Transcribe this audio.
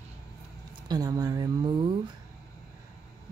And I'm going to remove